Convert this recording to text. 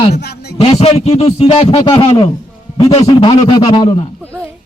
দেশের কিন্তু চিরা খাতা ভালো, বিদেশের ভালো খাতা ভালো না।